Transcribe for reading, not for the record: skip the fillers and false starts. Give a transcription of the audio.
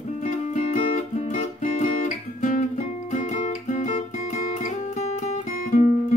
(no speech)